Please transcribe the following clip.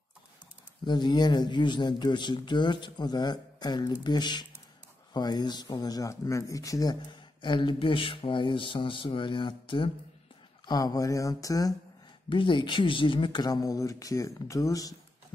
Yenə 100 ilə 4-ü 4, o da 55% olacaq. Deməli, 2-də 55% hansı variantdır? A variantı. Bir də 220 qram olur ki, duz.